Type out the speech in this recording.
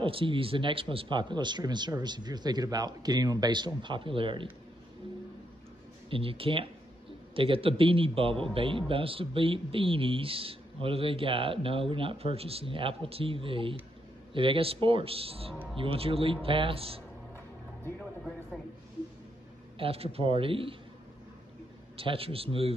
Apple TV is the next most popular streaming service if you're thinking about getting them based on popularity. And you can't, they got the beanie bubble, most of beanies. What do they got? No, we're not purchasing Apple TV. They got sports. You want your league pass? Do you know what the greatest thing? After party, Tetris movie.